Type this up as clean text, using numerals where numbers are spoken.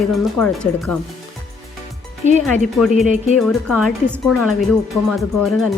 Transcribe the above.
ഇതൊന്ന് കുഴച്ചെടുക്കാം. ഈ അരിപ്പൊടിയിലേക്ക് ഒരു 1/4 ടീസ്പൂൺ അളവിൽ ഉപ്പും അതുപോലെ തന്നെ